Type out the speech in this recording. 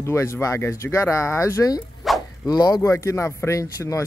Duas vagas de garagem. Logo aqui na frente nós